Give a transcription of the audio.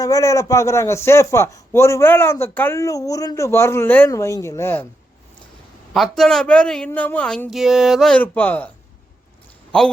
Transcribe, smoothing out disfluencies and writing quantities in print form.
வேலைகளை பார்க்குறாங்க சேஃபாக. ஒரு வேளை அந்த கல் உருண்டு வரலேன்னு வைங்கள, அத்தனை பேர் இன்னமும் அங்கே தான் இருப்பாங்க. அவங்க.